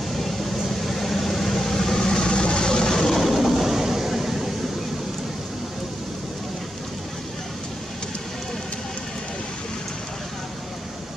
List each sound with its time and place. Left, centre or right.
0.2 s vehicle: centre
2.2 s vehicle: left
2.9 s vehicle: centre